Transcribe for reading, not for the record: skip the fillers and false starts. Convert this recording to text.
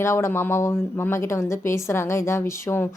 நிலாவோட மாமா கிட்ட வந்து பேசுகிறாங்க. இதான் விஷயம்.